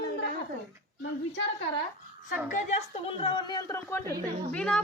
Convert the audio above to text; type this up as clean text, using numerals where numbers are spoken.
उंदरं खातो. मग विचार करा, सगळ्यात जास्त उंदरावर नियंत्रण कोण ठेवतंय? बिना.